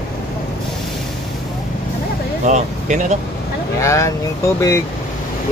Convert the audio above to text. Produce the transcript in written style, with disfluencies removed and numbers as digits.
Oo, okay na to. Yan, yung tubig.